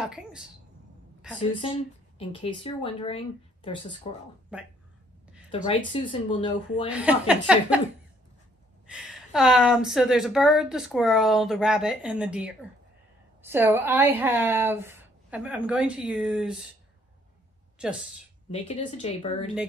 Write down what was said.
Stockings. Patterns. Susan, in case you're wondering, there's a squirrel. Right. The right Susan will know who I'm talking to. So there's a bird, the squirrel, the rabbit, and the deer. So I'm going to use just Naked as a Jaybird.